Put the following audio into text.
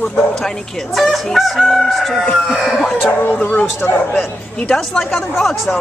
With little tiny kids, because he seems to want to rule the roost a little bit. He does like other dogs, though.